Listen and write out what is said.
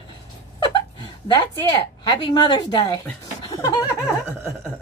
That's it. Happy Mother's Day.